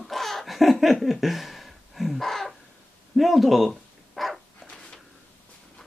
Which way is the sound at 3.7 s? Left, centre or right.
Centre.